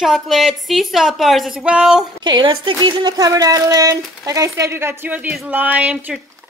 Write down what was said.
Chocolate sea salt bars as well. Okay, let's stick these in the cupboard, Adeline. Like I said, we got two of these lime.